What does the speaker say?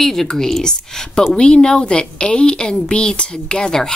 Degrees, but we know that A and B together